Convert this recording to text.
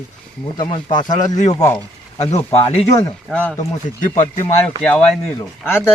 હું તમને પાછળ જ લ્યો પાવ અને જો પાલી જો ને તો હું સીધી પટ્ટી માર્યો, કહેવાય નહીં લો. આ.